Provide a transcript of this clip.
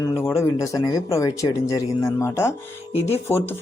నుండి కూడా విండోస్ అనేవి ప్రొవైడ్ చేయడం జరిగిందనమాట. ఇది ఫోర్త్.